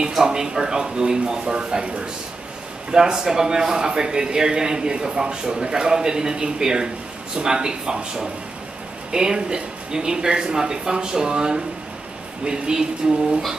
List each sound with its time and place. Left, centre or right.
0.3 s a man's voice: centre